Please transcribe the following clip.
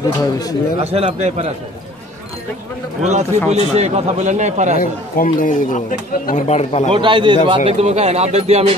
দুধ হয় বেশি। আসেন আপনি এপারে আসেন। বলাছি বলেছে কথা বলেন না, এপারে আসেন। কম দামে দিয়ে দেবো, আমার বাড়ির পালা। ওটাই দিয়ে দেবো, অর্ধেক দেবো কেন? অর্ধেক দিয়ে আমি।